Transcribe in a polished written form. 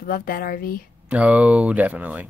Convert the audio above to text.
Love that RV. Oh, definitely.